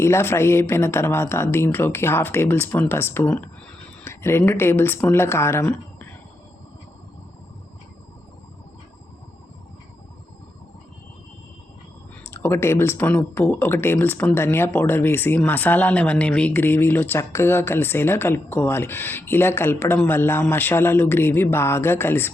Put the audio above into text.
ఇలా ఫ్రై అయిపోయిన తర్వాత దీంట్లోకి half table spoon పసుపు, 2 టేబుల్ స్పూన్ల కారం, 1 టేబుల్ స్పూన్ ఉప్పు, 1 టేబుల్ స్పూన్ ధనియా పౌడర్ వేసి మసాలాలు అనేవి గ్రేవీలో చక్కగా కలిసేలా కలుపుకోవాలి. ఇలా కలపడం వల్ల మసాలాలు గ్రేవీ బాగా కలిసి.